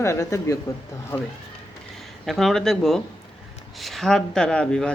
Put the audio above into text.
আর বিয়োগ করতে হবে। এখন আমরা দেখব 7 দ্বারা বিভাজ্য।